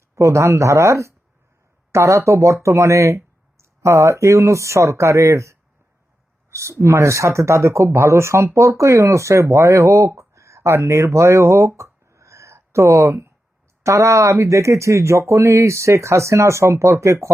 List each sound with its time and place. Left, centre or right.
0.2 s speech: right
10.2 s a sound: right
13.8 s speech: right